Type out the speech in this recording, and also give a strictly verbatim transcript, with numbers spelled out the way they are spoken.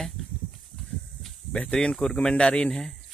बेहतरीन कुर्ग मंडारिन है।